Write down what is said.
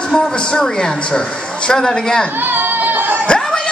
More of a Surrey answer. Try that again. There we